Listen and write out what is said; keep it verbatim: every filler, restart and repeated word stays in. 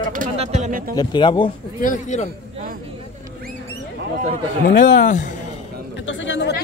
Mandarte la meta. ¿Le tiramos? Ustedes tiran. Moneda. Entonces ya no.